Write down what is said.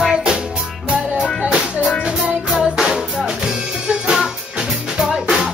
Medication to make us sleep. To the top, we fight.